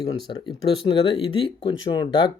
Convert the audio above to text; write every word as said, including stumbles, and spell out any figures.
ఇదిగోండి సార్, ఇప్పుడు వస్తుంది కదా, ఇది కొంచెం డార్క్.